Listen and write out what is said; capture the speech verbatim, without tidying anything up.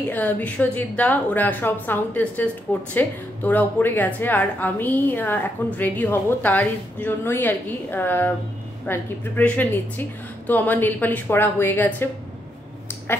বিশ্বজিৎ দা ওরা সব sound test test করছে, তো ওরা উপরে গেছে, আর আমি এখন রেডি হব, তারই জন্যই আর কি আর কি প্রিপারেশন নিচ্ছি। তো আমার নেল পালিশ পরা হয়ে গেছে।